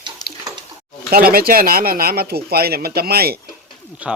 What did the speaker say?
ถ้าเราไม่แช่น้ำอะน้ำมาถูกไฟเนี่ยมันจะไหม้ ครับ